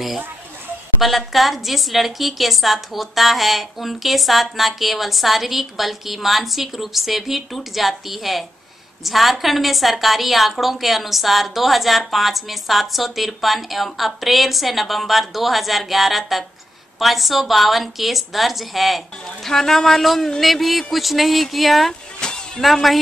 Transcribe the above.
बलात्कार जिस लड़की के साथ होता है उनके साथ न केवल शारीरिक बल्कि मानसिक रूप से भी टूट जाती है। झारखंड में सरकारी आंकड़ों के अनुसार 2005 में 753 एवं अप्रैल से नवंबर 2011 तक 552 केस दर्ज है। थाना वालों ने भी कुछ नहीं किया, ना।